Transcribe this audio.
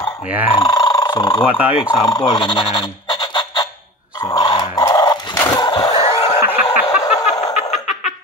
Ayan. So, kuha tayo example, ganyan. So, ayan.